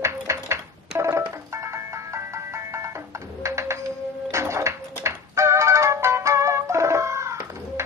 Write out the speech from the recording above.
(no speech)